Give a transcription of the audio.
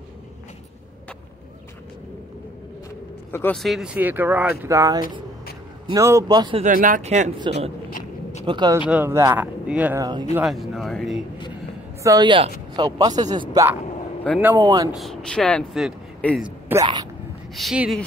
So go CDC at garage, guys. No buses are not canceled because of that. Yeah, you guys know already. So yeah, so buses is back. The number one transit is back. CDC.